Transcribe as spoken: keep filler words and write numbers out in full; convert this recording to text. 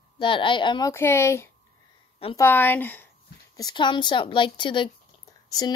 That I, I'm okay. I'm fine. Just come so, like, to the